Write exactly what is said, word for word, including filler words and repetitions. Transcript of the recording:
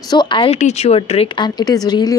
So I'll teach you a trick and it is really.